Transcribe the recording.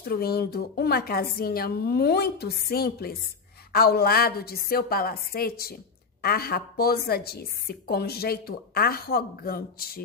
Construindo uma casinha muito simples ao lado de seu palacete, a raposa disse com jeito arrogante.